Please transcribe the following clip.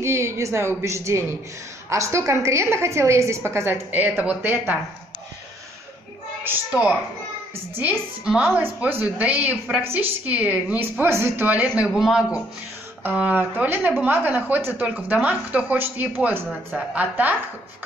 Не знаю, убеждений. А что конкретно хотела я здесь показать, это вот это. Что здесь мало используют, да и практически не используют туалетную бумагу. Туалетная бумага находится только в домах, кто хочет ей пользоваться. А так, в